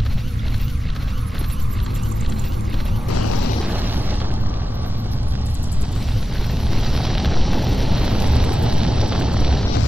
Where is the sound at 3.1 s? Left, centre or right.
Left.